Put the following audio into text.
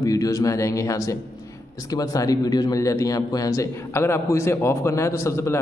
Videos में आ जाएंगे यहाँ से। इसके बाद सारी वीडियोज़ मिल जाती हैं आपको यहाँ से। अगर आपको इसे ऑफ करना है तो सबसे पहले।